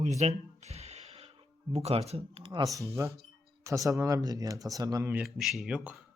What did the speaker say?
O yüzden bu kartı aslında tasarlanabilir, yani tasarlanmayacak bir şey yok.